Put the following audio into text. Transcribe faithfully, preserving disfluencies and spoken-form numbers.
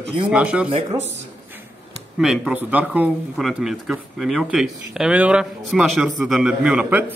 Smashers. Некрос. Мейн, просто Dark Hole, опонента ми е такъв, еми окей. Еми добре. Smashers, за да не мил на пет.